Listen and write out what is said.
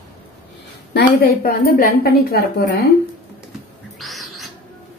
நான் இதை இப்போ வந்து பிளெண்ட் பண்ணிட்டு வர போறேன்.